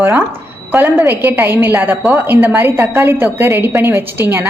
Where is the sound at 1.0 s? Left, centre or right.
Right.